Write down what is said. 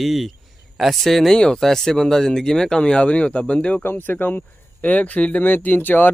ऐसे नहीं होता, ऐसे बंदा ज़िंदगी में कामयाब नहीं होता। बंदे को कम से कम एक फील्ड में 3-4।